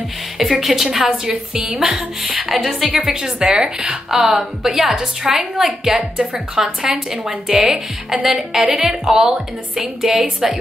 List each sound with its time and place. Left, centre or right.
0.4 s a woman's voice: centre
1.7 s speech: centre
2.4 s a woman's voice: centre
4.1 s a woman's voice: centre
6.3 s speech: right
6.8 s a woman's voice: centre